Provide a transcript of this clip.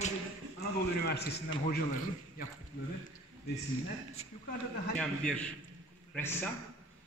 Anadolu Üniversitesi'nden hocaların yaptıkları resimler. Yukarıda da bir ressam.